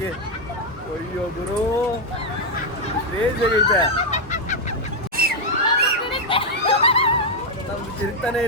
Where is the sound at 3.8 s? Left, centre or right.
Left.